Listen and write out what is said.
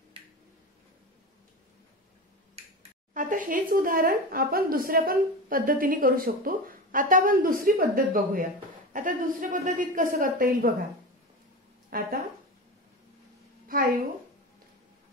आता हेच उदाहरण आपण दुसऱ्या पण पद्धतीने करू शकतो. आता आपण दुसरी पद्धत बघूया. आता दुसऱ्या पद्धतीत कसं करता येईल बघा. आता 5.